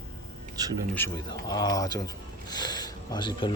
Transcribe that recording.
760원이다. 아, 저건 좀 맛이 별로.